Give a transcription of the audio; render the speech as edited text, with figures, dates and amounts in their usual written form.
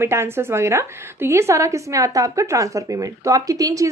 Remittances वगैरह, तो ये सारा किसमें आता है आपका ट्रांसफर पेमेंट। तो आपकी तीन चीजें।